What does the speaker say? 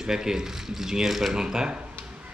Tiver que de dinheiro para juntar.